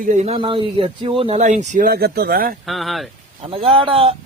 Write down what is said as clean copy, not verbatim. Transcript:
ಈಗ ಇನ್ನ ನಾವು ಈಗ ಹಚ್ಚಿವು ನೆಲ ಹಿಂಗ್ ಸೀಳಾಕತ್ತದ. ಹಾ ಹಾ ರೀ. ಅನಗಾಡ.